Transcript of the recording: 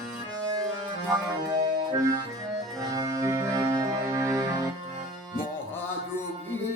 মহাযোগী।